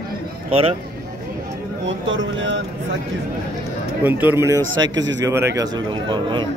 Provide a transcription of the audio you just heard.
Qora 14 million 800. 14 million 800 ga barakasi bo'lgan buqani mana.